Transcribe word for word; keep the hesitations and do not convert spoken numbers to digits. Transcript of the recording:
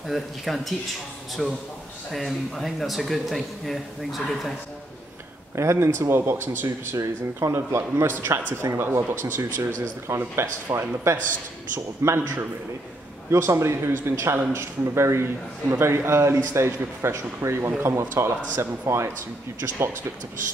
That you can't teach. So um, I think that's a good thing. Yeah, I think it's a good thing. You're heading into the World Boxing Super Series, and kind of like the most attractive thing about the World Boxing Super Series is the kind of best fight and the best sort of mantra, really. You're somebody who's been challenged from a very from a very early stage of your professional career. You won the Commonwealth title after seven fights. You, you just boxed Victor.